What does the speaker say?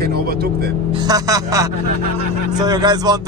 Can overtook them. So you guys want